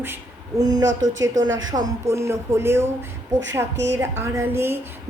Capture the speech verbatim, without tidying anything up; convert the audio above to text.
উন্নত চেতনা সম্পন্ন হলেও পোশাকের আড়ালে।